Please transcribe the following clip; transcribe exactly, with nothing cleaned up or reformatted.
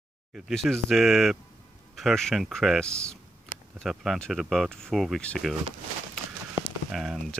This is the Persian cress that I planted about four weeks ago, and.